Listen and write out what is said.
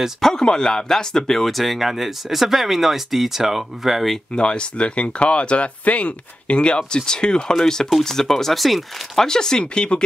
Pokemon Lab, that's the building, and it's a very nice detail, very nice looking card. And I think you can get up to 2 holo supporters a box. I've just seen people get